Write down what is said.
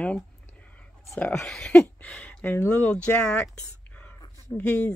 So, and little Jax, he